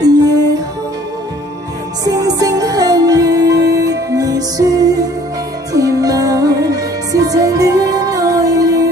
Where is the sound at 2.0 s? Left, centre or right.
Centre.